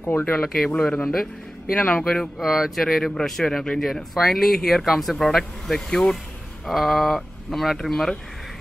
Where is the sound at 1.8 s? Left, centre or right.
Centre.